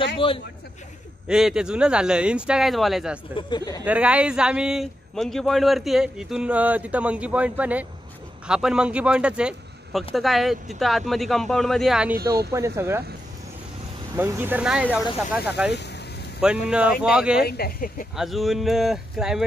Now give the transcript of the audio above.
बोल. ए, ते जुनं झालं, इन्स्टा कायच बोलायचं असतं. तर गाईज, आम्ही मंकी पॉईंट वरती आहे. इथून तिथं मंकी पॉईंट पण आहे. हा पण मंकी पॉईंटच आहे, फक्त काय आहे, तिथं आतमध्ये कंपाऊंड मध्ये आहे आणि इथं ओपन आहे सगळं. मंकी तर नाही एवढा सकाळ सकाळी, पण फॉग आहे अजून, क्लायमेट.